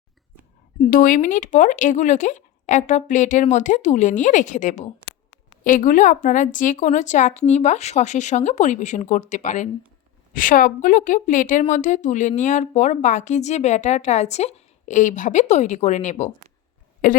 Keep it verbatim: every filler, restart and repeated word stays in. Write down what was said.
দুই মিনিট পর এগুলোকে একটা প্লেটের মধ্যে তুলে নিয়ে রেখে দেব। এগুলো আপনারা যে কোনো চাটনি বা সসের সঙ্গে পরিবেশন করতে পারেন। সবগুলোকে প্লেটের মধ্যে তুলে নেওয়ার পর বাকি যে ব্যাটারটা আছে এইভাবে তৈরি করে নেব।